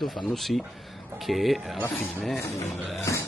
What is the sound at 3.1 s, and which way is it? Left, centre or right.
Music, left.